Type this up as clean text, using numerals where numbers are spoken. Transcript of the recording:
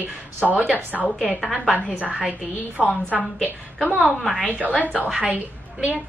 所入手嘅單品，其實係幾放心嘅。咁我買咗咧就係呢一